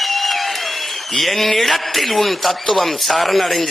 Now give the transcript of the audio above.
என்னிடத்தில் உன் தத்துவம் சரணடைந்து.